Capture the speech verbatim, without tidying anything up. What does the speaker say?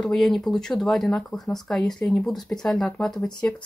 Я не получу два одинаковых носка, если я не буду специально отматывать секции.